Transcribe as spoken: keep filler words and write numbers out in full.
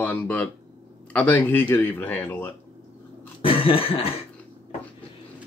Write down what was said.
But I think he could even handle it.